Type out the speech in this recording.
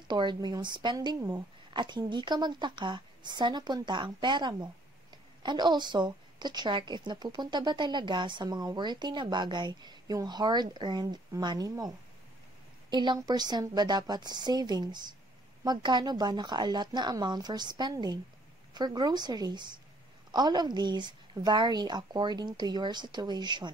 Mo yung spending mo at hindi ka magtaka saan napunta ang pera mo. And also, to check if napupunta ba talaga sa mga worthy na bagay yung hard-earned money mo. Ilang percent ba dapat sa savings? Magkano ba naka-allot na amount for spending? For groceries? All of these vary according to your situation.